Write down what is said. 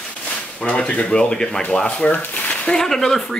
When I went to Goodwill to get my glassware, they had another free